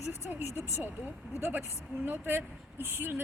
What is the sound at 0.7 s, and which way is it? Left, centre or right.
Speech, left.